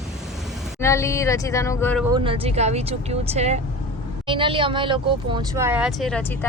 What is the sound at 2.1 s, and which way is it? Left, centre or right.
Speech, centre.